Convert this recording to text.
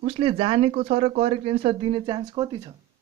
उसले जानेको छ र करेक्ट एन्सर दिने चान्स कति छ?